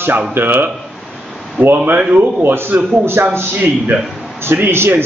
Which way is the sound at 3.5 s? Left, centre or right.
Right.